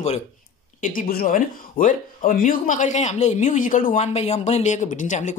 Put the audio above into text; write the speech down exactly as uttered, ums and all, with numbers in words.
पऱ्यो। यति बुझ्नुभयो भने वेयर अब म्युमा कहिले काहीँ हामीले mu is equal to one by M पनि लेखेको भेटिन्छ हामीले।